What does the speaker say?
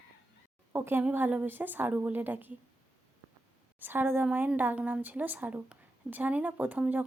ওকে আমি ভালোবেসে সারু বলে ডাকি। সারদা মায়ের ডাক নাম ছিল সারু। জানি না প্রথম যখন।